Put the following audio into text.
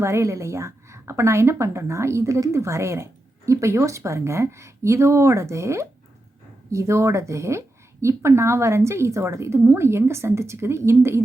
வரையலை இல்லையா? அப்போ நான் என்ன பண்ணுறேன்னா இதிலிருந்து வரைகிறேன். இப்போ யோசிச்சு பாருங்கள், இதோடது இதோடது இப்போ நான் வரைஞ்ச இதோடது, இது மூணு எங்கே சந்திச்சுக்குது? இந்த.